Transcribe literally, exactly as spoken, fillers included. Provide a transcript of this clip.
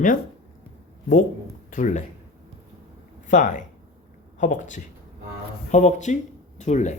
목 둘레. thigh 허벅지. 아. 허벅지 둘레.